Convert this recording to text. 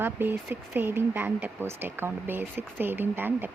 Basic saving bank deposit account. Basic saving bank.